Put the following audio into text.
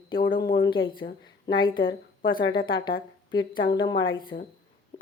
तेवढं मळून घ्यायचं, नाहीतर पसरट्या ताटात पीठ चांगलं मळायचं.